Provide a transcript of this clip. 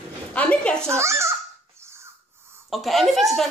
A me piacciono. Ok, a me piace.